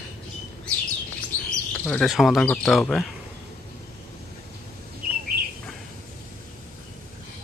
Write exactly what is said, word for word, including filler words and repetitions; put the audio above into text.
তো এটা সমাধান করতে হবে।